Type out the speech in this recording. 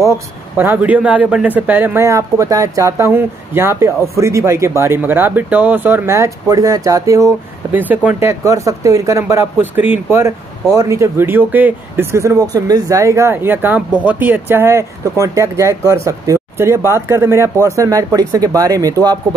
Box. और हाँ, video में आगे बढ़ने से पहले मैं आपको बताना चाहता हूँ यहाँ पे अफरीदी भाई के बारे में। अगर आप भी टॉस और मैच पढ़ना चाहते हो तो इनसे कांटेक्ट कर सकते हो। इनका नंबर आपको स्क्रीन पर और नीचे वीडियो के डिस्क्रिप्शन बॉक्स में मिल जाएगा। इनका काम बहुत ही अच्छा है, तो कांटेक्ट जाए कर सकते हो। चलिए बात करते हैं मेरे यहाँ personal match prediction के बारे में। तो आपको।